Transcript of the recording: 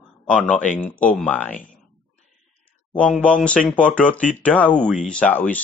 ana ing omahe. Wong-wong sing padha didhawuhi sakwise.